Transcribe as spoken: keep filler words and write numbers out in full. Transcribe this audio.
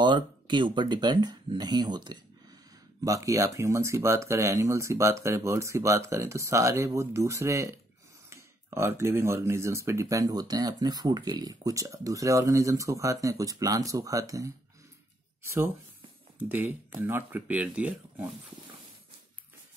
और के ऊपर डिपेंड नहीं होते। बाकी आप ह्यूमंस की बात करें, एनिमल्स की बात करें, बर्ड्स की बात करें, तो सारे वो दूसरे और लिविंग ऑर्गेनिजम्स पे डिपेंड होते हैं अपने फूड के लिए। कुछ दूसरे ऑर्गेनिजम्स को खाते हैं, कुछ प्लांट्स को खाते हैं। So they can not prepare their own food.